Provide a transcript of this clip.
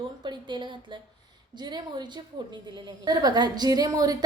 2 पळी तेल घातलं, जिरे मोहरीची फोडणी दिलेली आहे. तर बघा, जिरे मोहरी.